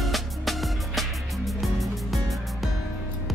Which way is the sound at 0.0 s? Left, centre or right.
Centre.